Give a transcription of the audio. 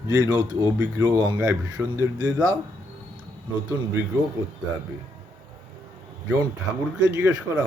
যে ও বিগ্রহ গঙ্গায় বিসর্জন দিয়ে দাও, নতুন বিগ্রহ করতে হবে। যখন ঠাকুরকে জিজ্ঞেস করা।